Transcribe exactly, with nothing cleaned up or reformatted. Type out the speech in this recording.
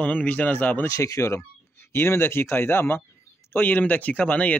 Onun vicdan azabını çekiyorum. yirmi dakikaydı ama o yirmi dakika bana yeter.